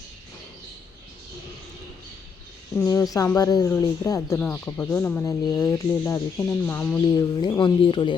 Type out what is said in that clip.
ನೀವು ಸಾಂಬಾರು ಈರುಳ್ಳಿ ಇದ್ದರೆ ಅದನ್ನು ಹಾಕೋಬೋದು. ನಮ್ಮ ಮನೇಲಿ ಇರಲಿಲ್ಲ, ಅದಕ್ಕೆ ನಾನು ಮಾಮೂಲಿ ಈರುಳ್ಳಿ ಒಂದು ಈರುಳ್ಳಿ.